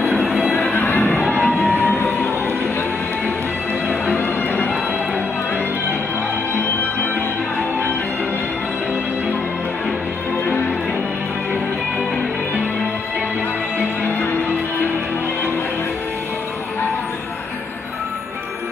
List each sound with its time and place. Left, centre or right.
0.2 s music: centre
0.7 s music: left
4.0 s music: left